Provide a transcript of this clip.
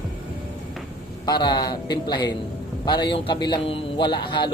Para timplahin, para yung kabilang wala halo.